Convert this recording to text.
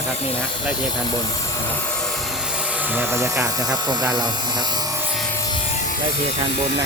ครับนี่นะฮะไล่เทคานบนนะครับ เนี่ยบรรยากาศนะครับโครงการเรานะครับ ไล่เทคานบนนะ